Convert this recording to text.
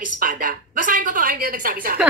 Espada. Basahin ko to, ay hindi na nagsabi sa akin.